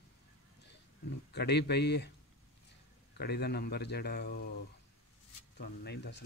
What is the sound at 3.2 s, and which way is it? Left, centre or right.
Speech, left.